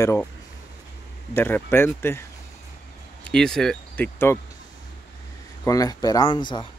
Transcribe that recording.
Pero de repente hice TikTok con la esperanza.